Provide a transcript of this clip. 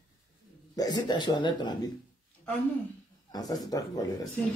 Mais si t'as chaud, enlève ton habit. Ah non. Ah, ça, c'est toi qui vois le reste.